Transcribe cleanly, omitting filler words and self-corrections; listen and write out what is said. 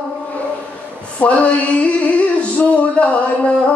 फलई Julana.